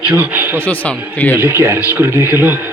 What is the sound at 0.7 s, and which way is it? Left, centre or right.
Speech, centre.